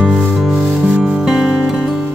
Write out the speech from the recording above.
(no speech)